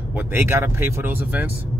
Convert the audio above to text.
What they got to pay for those events.